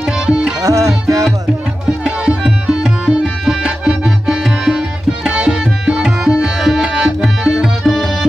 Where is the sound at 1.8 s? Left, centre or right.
Centre.